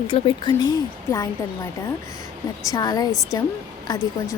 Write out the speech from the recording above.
ఇంట్లో పెట్టుకునే ప్లాంట్ అనమాట. నాకు చాలా ఇష్టం. అది కొంచెం.